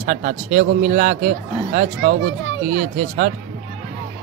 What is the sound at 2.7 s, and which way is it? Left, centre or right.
Speech, right.